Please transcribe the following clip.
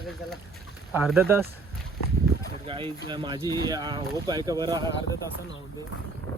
अर्धा तास. तर गाईज, माझी होप आहे का बरं अर्धा तासान होऊन दे.